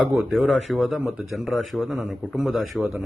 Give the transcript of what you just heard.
ಹಾಗೂ ದೇವರ ಆಶೀರ್ವಾದ ಮತ್ತು ಜನರ ಆಶೀರ್ವಾದ, ನನ್ನ ಕುಟುಂಬದ ಆಶೀರ್ವಾದ.